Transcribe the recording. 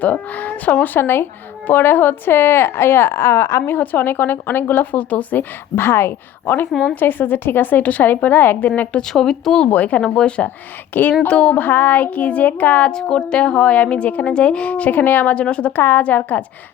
তো সমস্যা নাই। পরে হচ্ছে আমি হচ্ছে অনেক অনেক অনেকগুলো ফুল তুলছি। ভাই অনেক মন চাইছে যে ঠিক আছে একটু শাড়ি পরা একদিন একটু ছবি তুলবো এখানে বইসা, কিন্তু ভাই কি যে কাজ করতে হয়, আমি যেখানে যাই সেখানে আমার জন্য শুধু কাজ আর কাজ।